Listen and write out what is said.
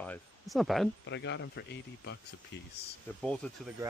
That's not bad. But I got them for 80 bucks a piece. They're bolted to the ground.